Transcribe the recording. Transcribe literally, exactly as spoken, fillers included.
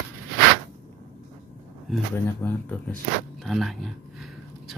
Hmm, banyak banget tuh guys tanahnya.